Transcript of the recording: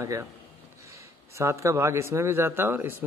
गया। 7 का भाग इसमें भी जाता है और इसमें।